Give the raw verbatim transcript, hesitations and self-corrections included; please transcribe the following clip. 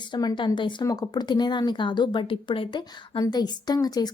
ఇష్టం అంటే అంత ఇష్టం. ఒకప్పుడు తినేదాన్ని కాదు, బట్ ఇప్పుడైతే అంత ఇష్టంగా చేసుకు.